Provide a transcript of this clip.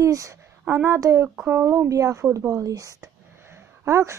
Is another Colombia footballist.